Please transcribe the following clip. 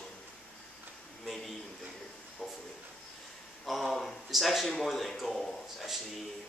Maybe even bigger, hopefully. It's actually more than a goal. It's actually